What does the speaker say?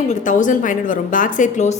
உங்களுக்கு 1500 வரும். Back side close.